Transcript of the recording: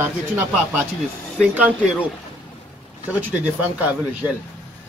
Tu n'as pas à partir de 50 euros. C'est que tu te défends qu'avec le gel.